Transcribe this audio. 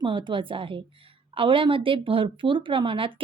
महत्त्वाचं आहे. आवळ्यामध्ये भरपूर प्रमाणात.